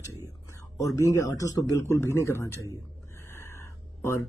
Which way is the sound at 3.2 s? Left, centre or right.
Left.